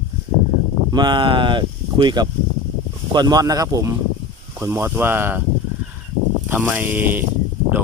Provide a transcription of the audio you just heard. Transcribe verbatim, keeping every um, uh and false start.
มาคุยกับ ควานมอสนะครับผม ควานมอสว่า ทำไม